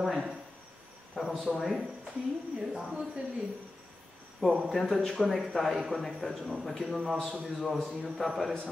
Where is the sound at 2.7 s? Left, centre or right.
Centre.